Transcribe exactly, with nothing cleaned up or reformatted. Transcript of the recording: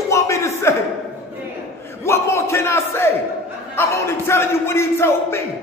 You want me to say? What more can I say? I'm only telling you what he told me.